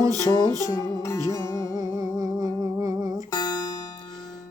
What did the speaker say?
Sonsuz yar.